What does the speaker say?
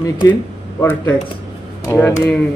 Making or tax. Oh. Yani.